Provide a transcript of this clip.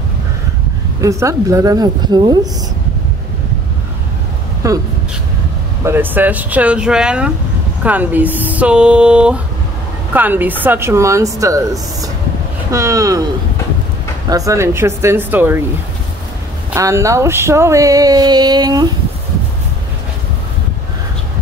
Is that blood on her clothes? But it says children can be such monsters. That's an interesting story. And now showing.